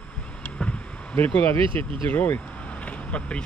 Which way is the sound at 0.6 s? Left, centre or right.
Left.